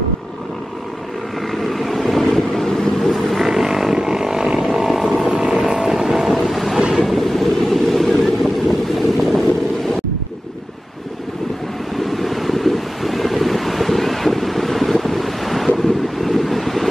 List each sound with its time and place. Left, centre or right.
1.5 s vehicle: centre
3.3 s vehicle: centre
6.8 s train: right
7.1 s train: centre
8.9 s boat: centre
12.0 s wind: centre